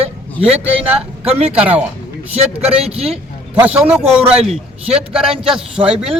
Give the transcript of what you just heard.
हे त्यांना कमी करावा. शेतकऱ्याची फसवणूक होऊ राहिली. शेतकऱ्यांच्या सोयाबीन.